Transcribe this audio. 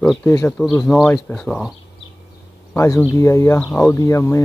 Proteja todos nós, pessoal. Mais um dia aí, ó, o dia.